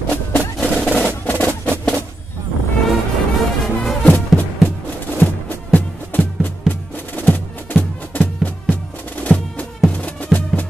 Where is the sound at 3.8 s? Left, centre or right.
Centre.